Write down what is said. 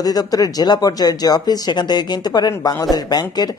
অধিদপ্তরের জেলা পর্যায়ের যে অফিস সেখান থেকে কিনতে পারেন। বাংলাদেশ ব্যাংকের।